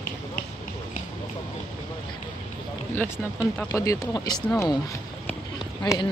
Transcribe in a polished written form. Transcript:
Last na punta ko dito, snow. Ngayon.